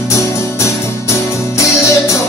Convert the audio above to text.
Feel it.